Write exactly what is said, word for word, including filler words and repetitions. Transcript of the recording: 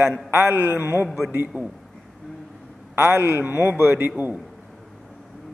Al-mubdi'u. Al-mubdi'u.